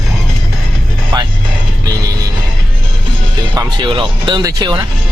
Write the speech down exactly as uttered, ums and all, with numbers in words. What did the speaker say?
ไป นี่นี่นี่ถึงปั๊มเชลเราเติมแต่เชลนะ